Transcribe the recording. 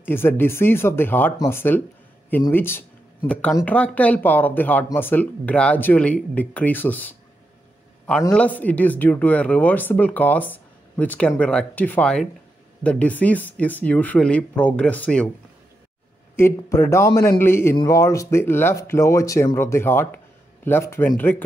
is a disease of the heart muscle in which the contractile power of the heart muscle gradually decreases. Unless it is due to a reversible cause which can be rectified, the disease is usually progressive. It predominantly involves the left lower chamber of the heart, left ventricle.